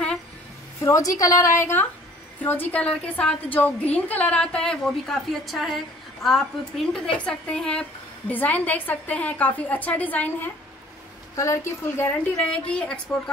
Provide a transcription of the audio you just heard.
है। फिरोजी कलर आएगा, फिरोजी कलर के साथ जो ग्रीन कलर आता है वो भी काफ़ी अच्छा है। आप प्रिंट देख सकते हैं, डिज़ाइन देख सकते हैं, काफ़ी अच्छा डिज़ाइन है। कलर की फुल गारंटी रहेगी, एक्सपोर्ट का।